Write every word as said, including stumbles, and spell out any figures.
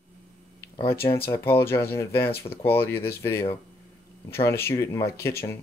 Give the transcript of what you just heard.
Alright gents, I apologize in advance for the quality of this video. I'm trying to shoot it in my kitchen.